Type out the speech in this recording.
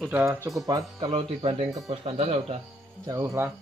Udah cukup banget kalau dibanding kebo standar ya udah jauh lah.